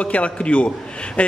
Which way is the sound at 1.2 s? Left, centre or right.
Left.